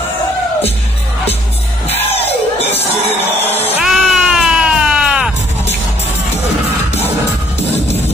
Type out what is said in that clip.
Ah!